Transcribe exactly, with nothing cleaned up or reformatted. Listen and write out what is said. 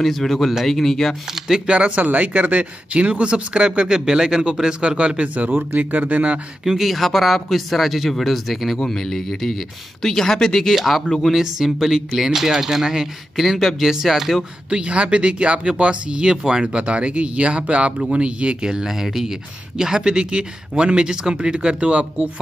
इस वीडियो को लाइक नहीं किया तो एक प्यारा सा लाइक कर दे, चैनल को सब्सक्राइब करके बेल आइकन को प्रेस कर कॉल पे ज़रूर क्लिक कर देना, क्योंकि यहाँ पर आपको इस तरह अच्छी अच्छी वीडियोस देखने को मिलेगी, ठीक है। तो यहाँ पे देखिए आप लोगों ने सिंपली क्लेन पे आ जाना है। क्लेन पे आप जैसे आते हो तो यहाँ पे देखिए आपके पास ये पॉइंट बता रहे हैं कि यहाँ पे आप लोगों ने ये खेलना है, ठीक है। यहाँ पे देखिए one matches complete करते हो आपको।